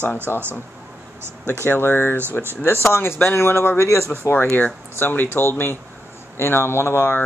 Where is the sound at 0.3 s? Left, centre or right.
Left.